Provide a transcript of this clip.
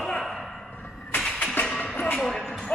Come on, boy.